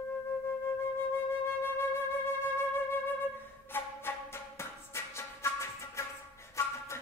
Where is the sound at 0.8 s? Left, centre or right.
Left.